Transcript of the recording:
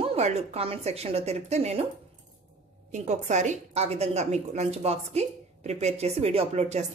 వాళ్ళు కామెంట్ సెక్షన్లో తెలిపితే నేను ఇంకొకసారి ఆ విధంగా మీకు లంచ్ బాక్స్కి ప్రిపేర్ చేసి వీడియో అప్లోడ్ చేస్తాను.